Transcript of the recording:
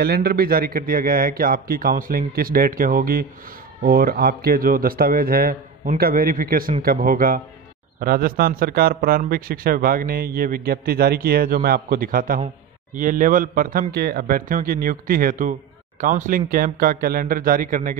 Calendar भी जारी कर दिया गया है कि आपकी काउंसलिंग किस डेट के होगी और आपके जो दस्तावेज है उनका वेरिफिकेशन कब होगा। राजस्थान सरकार प्रारंभिक शिक्षा विभाग ने ये विज्ञप्ति जारी की है जो मैं आपको दिखाता हूँ। ये लेवल प्रथम के अभ्यर्थियों की नियुक्ति हेतु काउंसलिंग कैंप का कैलेंडर जारी करने।